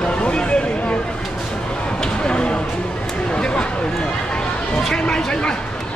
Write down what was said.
5000买1000块。